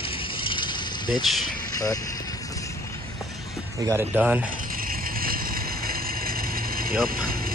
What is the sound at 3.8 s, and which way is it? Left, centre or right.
Speech, centre.